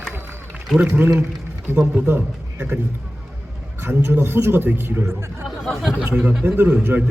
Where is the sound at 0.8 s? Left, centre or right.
Right.